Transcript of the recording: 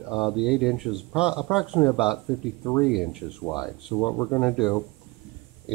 The 8 inches, approximately about 53 inches wide. So what we're going to do